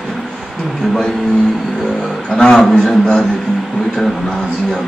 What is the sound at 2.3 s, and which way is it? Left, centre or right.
Speech, left.